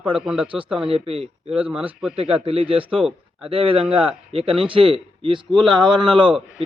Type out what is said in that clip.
పడకుండా చూస్తామని చెప్పి ఈరోజు మనస్ఫూర్తిగా తెలియజేస్తూ, అదేవిధంగా ఇక నుంచి ఈ స్కూల్ ఆవరణలో.